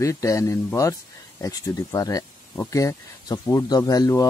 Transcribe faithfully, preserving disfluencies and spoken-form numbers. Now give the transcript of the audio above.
Tan inverse x to the power a. Okay, so put the value.